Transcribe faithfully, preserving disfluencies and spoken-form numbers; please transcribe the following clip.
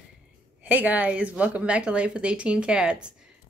Hey guys, welcome back to Life with eighteen Cats.